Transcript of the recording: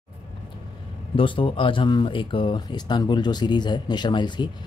दोस्तों, आज हम एक इस्तानबुल जो सीरीज़ है नेशर माइल्स की,